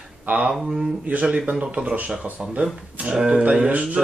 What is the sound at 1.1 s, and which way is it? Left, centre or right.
Speech, right.